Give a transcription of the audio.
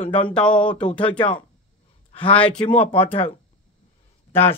Ntau ntau tus thawj coj hais tsis muaj pov thawm. Tam.